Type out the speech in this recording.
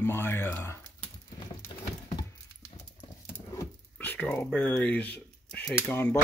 My strawberries shake on.